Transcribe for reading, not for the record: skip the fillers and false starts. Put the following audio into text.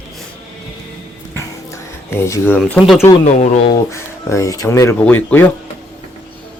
예, 지금 선도 좋은 놈으로 경매를 보고 있고요.